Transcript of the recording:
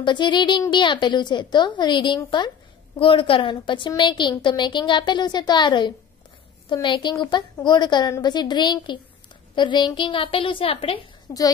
પછી રીડિંગ બી આપેલું છે, તો રીડિંગ પર ગોળ કરવાનું. પછી મેકિંગ, તો મેકિંગ આપેલું છે, તો આ રહ્યું, તો મેકિંગ ઉપર ગોળ કરવાનું. પછી ડ્રિંકિંગ, તો ડ્રિંકિંગ આપેલું છે, આપણે જોઈએ.